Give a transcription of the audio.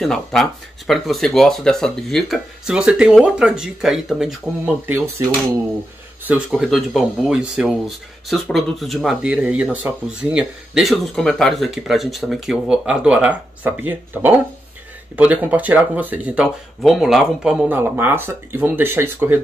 Final, tá? Espero que você goste dessa dica. Se você tem outra dica aí também de como manter o seu escorredor de bambu e os seus produtos de madeira aí na sua cozinha, deixa nos comentários aqui pra gente também, que eu vou adorar saber, tá bom? E poder compartilhar com vocês. Então, vamos lá, vamos pôr a mão na massa e vamos deixar escorrer.